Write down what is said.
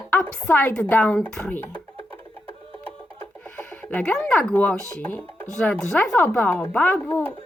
Upside Down Tree. Legenda głosi, że drzewo baobabu